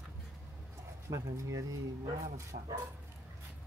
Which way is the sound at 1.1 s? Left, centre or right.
Right.